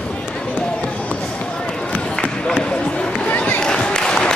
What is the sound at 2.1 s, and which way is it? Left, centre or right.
Run, centre.